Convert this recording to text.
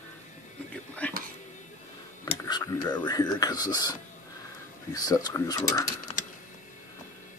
Let me get my bigger screwdriver here because these set screws were